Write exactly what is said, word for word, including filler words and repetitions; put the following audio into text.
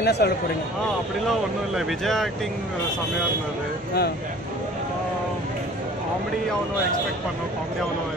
என்ன சொல்ல போறீங்க? ஆ, அப்படிலாம் ஒன்றும் இல்லை. விஜய் ஆக்டிங் செம்மையாக இருந்தது. ஆ. காமெடி அவ்வளோ எக்ஸ்பெக்ட் பண்ணோம், காமெடி அவ்வளோ.